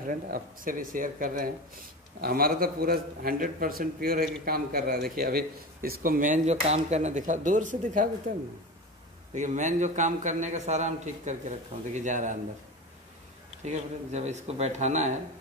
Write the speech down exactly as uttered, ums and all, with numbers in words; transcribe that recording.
Friend आपसे भी share कर रहे हैं। हमारा तो पूरा hundred percent pure है कि काम कर रहा है। देखिए अभी इसको मेन जो काम करना दिखा, दूर से दिखा देते हैं ना। देखिए मेन जो काम करने का सारा हम ठीक करके रखा हूँ। देखिए जा रहा है अंदर, ठीक है फ्रेंड। जब इसको बैठाना है।